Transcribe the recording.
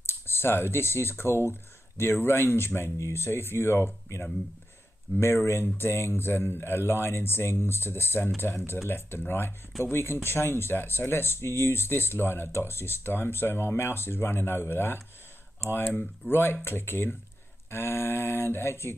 So this is called the arrange menu. So if you are, you know, mirroring things and aligning things to the center and to the left and right, but we can change that. So let's use this line of dots this time. So my mouse is running over that. I'm right clicking, and as you